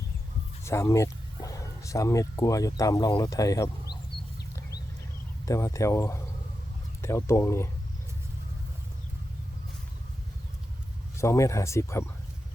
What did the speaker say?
3 เมตร 3 เมตรกว่าอยู่ตามร่องรถไถครับ แต่ว่าแถว แถวตรงนี่2 เมตร 50ครับ